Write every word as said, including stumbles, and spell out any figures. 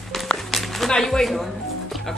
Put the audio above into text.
Well, now you waiting on.